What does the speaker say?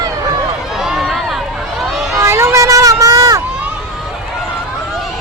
โอ้ยลูกแม่น่ารักมาก